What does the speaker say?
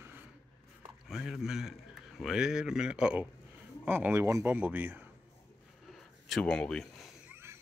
Wait a minute. Wait a minute. Uh-oh. Oh, only one bumblebee. Two bumblebee.